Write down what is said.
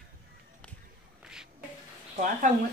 Quá không ấy.